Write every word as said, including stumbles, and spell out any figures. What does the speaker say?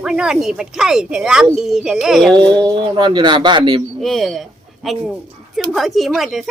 มานอนนี่บัดไข่เสร็จรับดีเสร็จแล้ว โอ้นอนอยู่หน้าบ้านนี่ เออ อันซึ่งเขาขี่มอเตอร์ไซ